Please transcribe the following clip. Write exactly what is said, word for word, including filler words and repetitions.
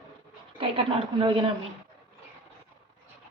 ಕೈ ಕಟ್ ಮಾಡ್ಕೊಂಡು ಹೋಗಿ ನಾನು.